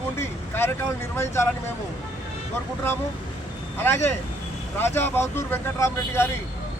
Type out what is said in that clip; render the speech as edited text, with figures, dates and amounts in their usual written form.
ఉండి కార్యక్రమాలు నిర్వహించాలని మేము కోరుకుంటున్నాము. అలాగే రాజా బహదూర్ వెంకటరామరెడ్డి గారి